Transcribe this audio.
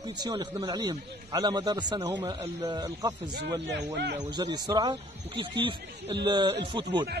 Compétitions اللي خدمنا عليهم على مدار السنة هما القفز وجري السرعة، وكيف كيف ال football.